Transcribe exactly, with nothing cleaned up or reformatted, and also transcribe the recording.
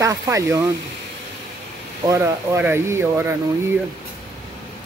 Tá falhando. Ora, ora ia, ora não ia.